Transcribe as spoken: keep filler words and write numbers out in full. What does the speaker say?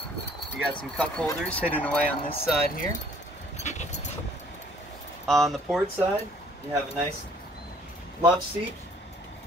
You got some cup holders hidden away on this side here. On the port side, you have a nice love seat.